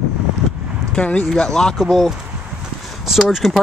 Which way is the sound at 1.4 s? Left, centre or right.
Centre.